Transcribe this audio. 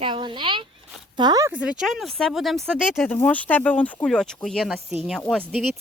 Кавуни? Так, звичайно, все будемо садити. Може, в тебе вон в кульочку є насіння. Ось, дивіться.